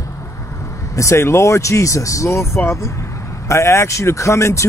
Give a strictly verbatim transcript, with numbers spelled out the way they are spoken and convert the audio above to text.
And say, Lord Jesus, Lord Father, I ask you to come into